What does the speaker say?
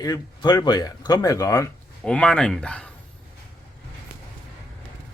1벌브의 금액은 5만원입니다.